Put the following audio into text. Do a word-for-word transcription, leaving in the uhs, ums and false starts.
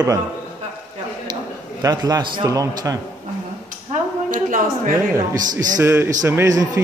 That lasts a long time. How wonderful. That lasts very long. Yeah, it's it's a, it's amazing thing.